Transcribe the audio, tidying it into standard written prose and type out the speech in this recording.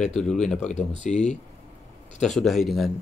Itu dulu yang dapat kita kongsi. Kita sudahi dengan.